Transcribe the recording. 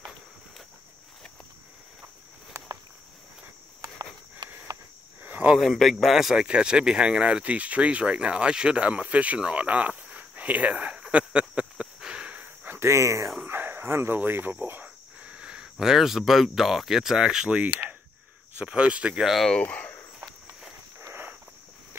All them big bass I catch, they be hanging out at these trees right now. I should have my fishing rod, huh? Yeah. Damn. Unbelievable. Well, there's the boat dock. It's actually supposed to go.